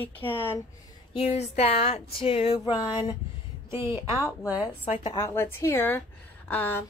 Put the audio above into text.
You can use that to run the outlets, like the outlets here.